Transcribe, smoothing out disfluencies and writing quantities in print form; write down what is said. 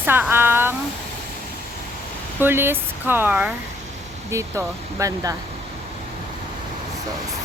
Sa ang police car dito, banda. So,